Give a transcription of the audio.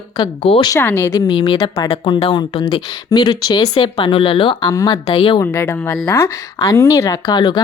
యొక్క ఘోష అనేది మీ మీద పడకుండా ఉంటుంది. మీరు చేసే పనులలో అమ్మ దయ ఉండడం వల్ల అన్ని రకాలుగా.